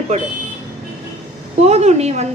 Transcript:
போடு. போதும், நீ வந்து.